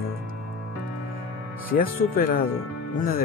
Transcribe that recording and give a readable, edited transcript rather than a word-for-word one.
Si has superado una